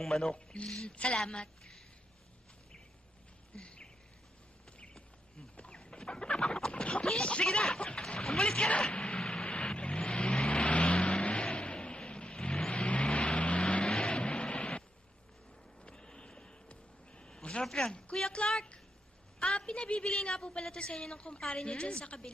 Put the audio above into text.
Manok. Salamat. Sige na! Umalis ka na! Masarap yan. Kuya Clark, pinabibigay nga po pala to sa inyo ng kumpare niyo dyan sa kabila.